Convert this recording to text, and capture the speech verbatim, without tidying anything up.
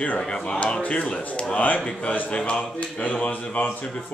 I got my volunteer list. Why? Because they vol- they're the ones that volunteered before.